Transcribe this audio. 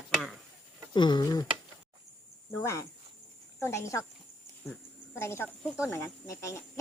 ดูว่า ต้นใดมีช็อก ต้นใดมีช็อกทุกต้นเหมือนกันในแปลงเนี่ย